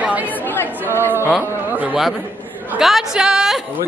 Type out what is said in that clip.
Huh? Wait, what happened? Gotcha!